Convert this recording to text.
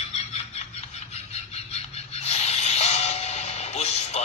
Pushpa.